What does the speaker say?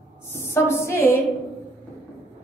सबसे।